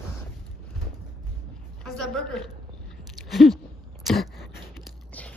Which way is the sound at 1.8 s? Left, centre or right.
Centre.